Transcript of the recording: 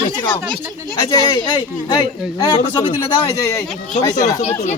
এই যে এই এই এই এই একটা ছবি তুলে দাও, এই যে এই। ছবি তোলো, ছবি তোলো।